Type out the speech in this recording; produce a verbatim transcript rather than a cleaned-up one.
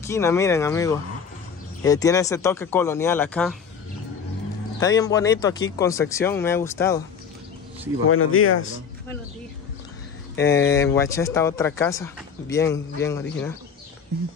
Esquina, miren, amigos. Eh, tiene ese toque colonial acá. Está bien bonito aquí Concepción, me ha gustado. Sí, buenos días. Buenos días. Eh, guaché esta otra casa, bien, bien original.